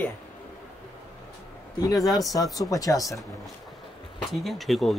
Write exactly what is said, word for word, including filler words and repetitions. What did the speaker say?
तीन हजार सात सौ पचास रुपये में, ठीक है। ठीक हो।